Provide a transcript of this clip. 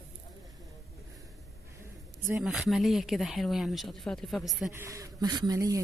زي مخملية كده حلوة يعني، مش قطيفة قطيفة بس مخملية.